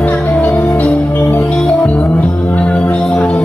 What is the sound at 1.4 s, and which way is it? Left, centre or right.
Music, centre.